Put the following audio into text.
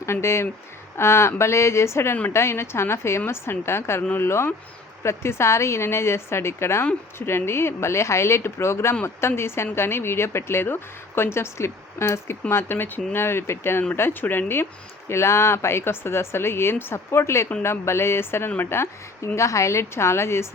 అంటే భలే చేశాడనమాట. ఈయన చాలా ఫేమస్ అంట కర్నూలులో. ప్రతిసారి ఈయననే చేస్తాడు ఇక్కడ. చూడండి భలే హైలైట్ ప్రోగ్రామ్ మొత్తం తీశాను కానీ వీడియో పెట్టలేదు, కొంచెం స్కిప్ మాత్రమే చిన్నవి పెట్టాను అనమాట. చూడండి ఎలా పైకి వస్తుంది అసలు, ఏం సపోర్ట్ లేకుండా భలే చేస్తారనమాట. ఇంకా హైలైట్ చాలా చేశారు.